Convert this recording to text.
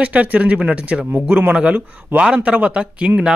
Star Chiranjeevi నటించిన ముగ్గురు మొనగాలు వారం తర్వాత కింగ్.